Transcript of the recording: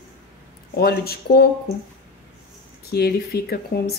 Óleo de coco, que ele fica como se